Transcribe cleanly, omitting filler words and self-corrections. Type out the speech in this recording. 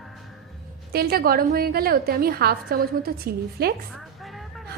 তেলটা গরম হয়ে গেলে ওতে আমি হাফ চামচ মতো চিলি ফ্লেক্স,